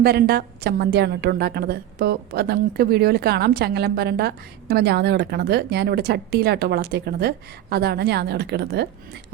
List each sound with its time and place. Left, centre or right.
0.0 s a woman's voice: right